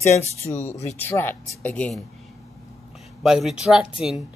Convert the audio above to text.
Tends to retract again. By retracting,